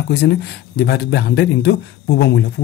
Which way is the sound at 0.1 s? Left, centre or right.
Left.